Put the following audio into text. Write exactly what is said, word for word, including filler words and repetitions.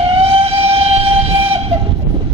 (no speech)